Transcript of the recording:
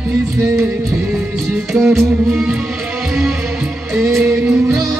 किसे पेश करूं? ए।